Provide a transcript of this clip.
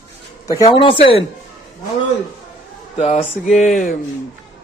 তা কেমন আছেন? তা আজকে।